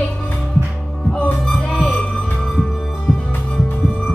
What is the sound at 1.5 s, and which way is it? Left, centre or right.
Music, centre.